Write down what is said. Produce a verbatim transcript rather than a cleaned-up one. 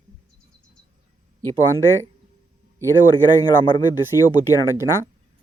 இப்போ வந்து ஏதோ ஒரு கிரகங்கள் அமர்ந்து திசையோ புத்தியோ நடந்துச்சுன்னா.